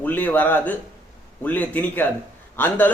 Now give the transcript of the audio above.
உள்ளே வராது, உள்ளே திணிக்காது. அந்த.